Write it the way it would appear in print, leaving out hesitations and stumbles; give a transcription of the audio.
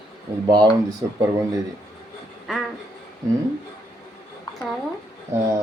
ఇది బాగుంది, సూపర్గా ఉంది ఇది. కదా.